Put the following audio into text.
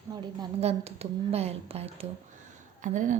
ನೋಡಿ, ನನಗಂತೂ ತುಂಬ ಹೆಲ್ಪ್ ಆಯಿತು. ಅಂದರೆ.